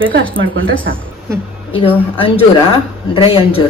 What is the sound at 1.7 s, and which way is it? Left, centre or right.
A woman's voice, left.